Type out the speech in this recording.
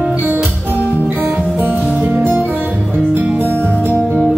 (no speech)